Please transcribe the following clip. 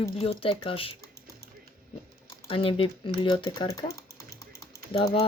Bibliotekarz. A nie bibliotekarka? Dawaj.